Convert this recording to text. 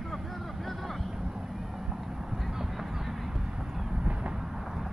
Pedro, Pedro.